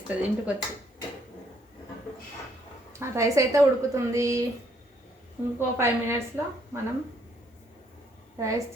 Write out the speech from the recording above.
ఇంటికి వచ్చి. ఆ రైస్ అయితే ఉడుకుతుంది. ఇంకో 5 మినిట్స్లో మనం రైస్.